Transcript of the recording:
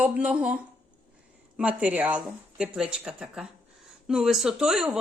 Матеріалу. Тепличка така. Ну, висотою.